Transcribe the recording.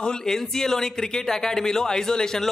Rahul NCAలోని cricket అకాడమీలో isolation లో.